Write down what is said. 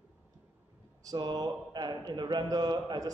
So, and in the render, I just